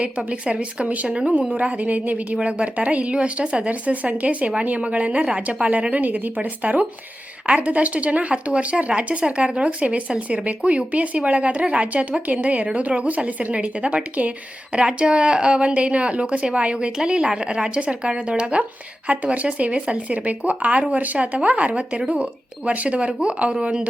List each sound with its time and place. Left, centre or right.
0.3 s speech: right
1.0 s speech: centre